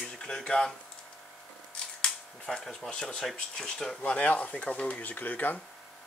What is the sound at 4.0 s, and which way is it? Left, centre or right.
Speech, left.